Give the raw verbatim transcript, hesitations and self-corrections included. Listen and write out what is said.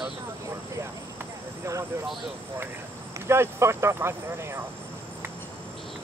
Yeah. If you don't want to do it, I'll do it for you. You guys fucked up my video.